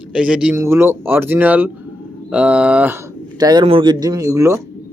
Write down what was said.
এই যে ডিমগুলো অরিজিনাল টাইগার মুরগির ডিম এগুলো।